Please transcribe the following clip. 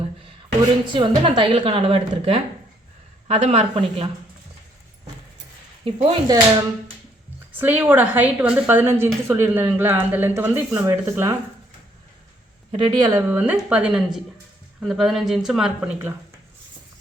1 inch வந்து நான் தையலுக்கான அளவாக எடுத்திருக்கேன். அதை மார்க் பண்ணிக்கலாம். இப்போது இந்த ஸ்லீவோட ஹைட் வந்து 15 இன்ச்சு சொல்லியிருந்தேங்களா, அந்த லென்த்தை வந்து இப்போ நம்ம எடுத்துக்கலாம். ரெடி அளவு வந்து 15, அந்த 15 இன்ச்சு மார்க் பண்ணிக்கலாம்.